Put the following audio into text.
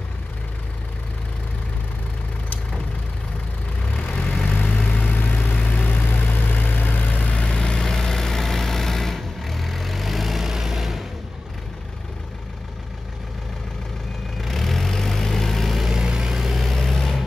(no speech)